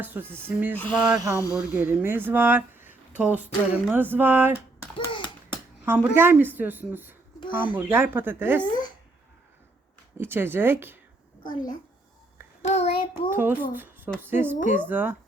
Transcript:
Sosisimiz var, hamburgerimiz var, tostlarımız var. Hamburger mi istiyorsunuz? Hamburger, patates, içecek, Kola. Bu ve bu. Tost, sosis, pizza.